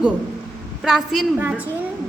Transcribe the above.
প্রাচীন। প্রাচীন।